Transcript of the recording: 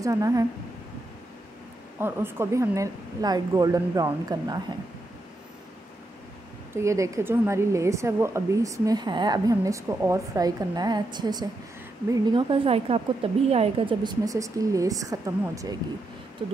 जाना है और उसको भी हमने light golden brown करना है। तो ये देखिए जो हमारी लेस है वो अभी इसमें है, अभी हमने इसको और फ्राई करना है अच्छे से। भिंडियों का जायका आपको तभी आएगा जब इसमें से इसकी लेस ख़त्म हो जाएगी। तो।